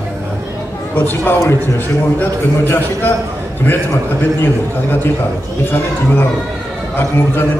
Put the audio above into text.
ხო, სიყვარულით შემოვიდა თქვენ ოჯახში და ღმერთმა გაბედნიერეთ, კარგად იყავით, იყავით იმრავლეთ. აქ მობრძანება.